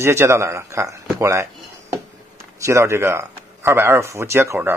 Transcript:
直接接到哪儿了？看过来，接到这个220伏接口这儿。